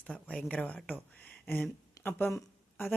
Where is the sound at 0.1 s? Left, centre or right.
Centre.